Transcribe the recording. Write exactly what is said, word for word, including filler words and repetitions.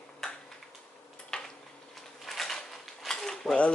Well,